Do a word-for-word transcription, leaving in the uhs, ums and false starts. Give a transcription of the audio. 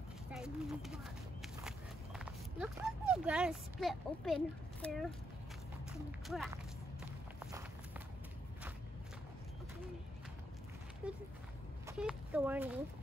Looks like the ground is split open here from grass. Okay. It's too thorny.